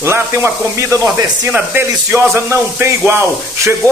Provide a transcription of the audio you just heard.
Lá tem uma comida nordestina deliciosa, não tem igual. Chegou